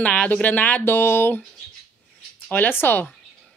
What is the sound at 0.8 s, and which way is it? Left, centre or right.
Speech, left.